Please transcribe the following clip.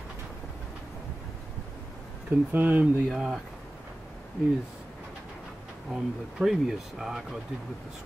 Confirm the arc is on the previous arc I did with the